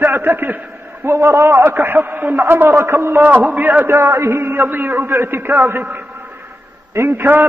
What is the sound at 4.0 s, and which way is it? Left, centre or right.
A man's voice, right.